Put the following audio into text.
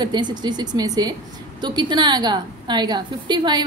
करते हैं 66 में से तो कितना आएगा 55।